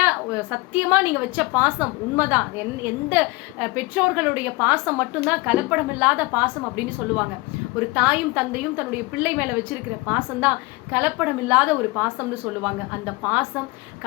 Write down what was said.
சத்தியமா நீங்க வச்ச பாசம் உண்மைதான். எந்த பெற்றோர்களுடைய பாசம் மட்டும்தான் கலப்படம் இல்லாத பாசம் அப்படின்னு சொல்லுவாங்க. ஒரு தாயும் தந்தையும் தன்னுடைய பிள்ளை மேல வச்சிருக்கிற பாசம் தான் கலப்படம் இல்லாத ஒரு பாசம்னு சொல்லுவாங்க. அந்த பாசம்.